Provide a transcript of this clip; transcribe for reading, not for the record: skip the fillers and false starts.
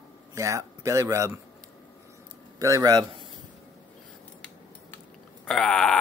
Yeah, belly rub. Belly rub. Ah.